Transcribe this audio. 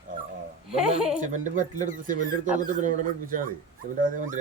Cement മെറ്റലെടുത്ത് cement എടുത്ത് കൊടുത്തിട്ട് പിന്നെ ഇവിടെ അടുപ്പിച്ചാൽ മതി. സിമെന്റ് ആദ്യം.